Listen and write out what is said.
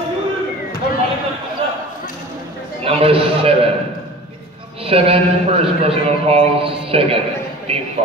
Number 7. 7, first personal foul, second team foul.